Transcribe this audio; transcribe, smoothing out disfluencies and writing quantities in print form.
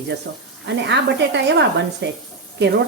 જશો. અને આ બટેટા એવા બનશે કે રોટલા.